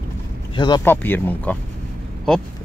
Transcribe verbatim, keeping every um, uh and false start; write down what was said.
És ez a papírmunka. Hopp.